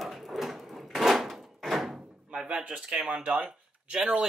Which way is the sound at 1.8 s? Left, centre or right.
Centre.